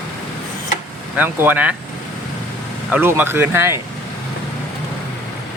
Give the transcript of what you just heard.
ไม่ต้องกลัวนะ เอาลูกมาคืนให้